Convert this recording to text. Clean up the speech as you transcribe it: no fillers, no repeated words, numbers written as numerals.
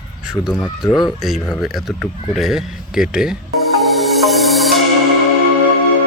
শুধুমাত্র এইভাবে এতটুক করে কেটে।